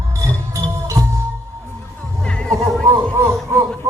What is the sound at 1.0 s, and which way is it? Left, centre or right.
Music, right.